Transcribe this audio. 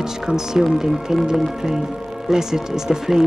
Consumed in kindling flame. Blessed is the flame.